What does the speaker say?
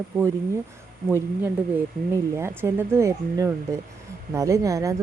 പൊരിഞ്ഞ് മൊരിഞ്ഞണ്ട് വരുന്നില്ല, ചിലത് വരുന്നുണ്ട്. എന്നാലും ഞാനത്.